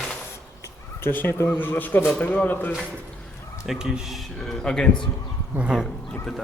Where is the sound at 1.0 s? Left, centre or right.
Left.